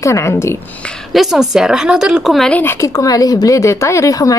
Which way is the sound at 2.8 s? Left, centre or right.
Left.